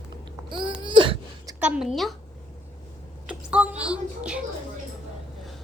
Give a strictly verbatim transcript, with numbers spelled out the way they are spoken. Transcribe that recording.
으, 잠깐만요. 뚜껑이.